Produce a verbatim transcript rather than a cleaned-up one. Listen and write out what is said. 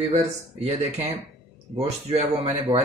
Viewers, ये देखें गोश्त जो है वो मैंने बॉयल।